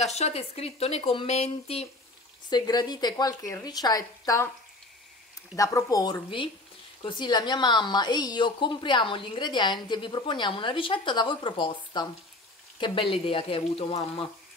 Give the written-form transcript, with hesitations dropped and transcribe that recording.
Lasciate scritto nei commenti se gradite qualche ricetta da proporvi, così la mia mamma e io compriamo gli ingredienti e vi proponiamo una ricetta da voi proposta. Che bella idea che hai avuto, mamma!